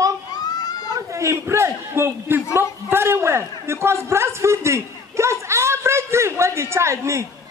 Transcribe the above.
Im brain go develop very well because breastfeeding get everything wey the child need.